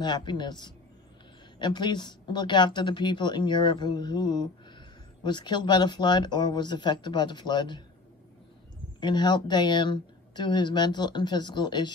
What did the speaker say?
Happiness. And please look after the people in Europe who was killed by the flood or was affected by the flood. And help Dayan through his mental and physical issues.